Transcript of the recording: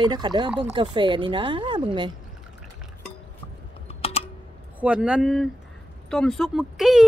เด้อค่ะเด้อ เบิ่งกาแฟนี่นะ เบิ่งแหม ขวดนั้นต้มสุกเมื่อกี